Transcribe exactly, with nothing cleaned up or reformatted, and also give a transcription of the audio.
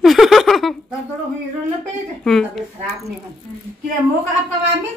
दर्द हुई न पेट तबीयत खराब नहीं हो कि मौका आपका बाद में।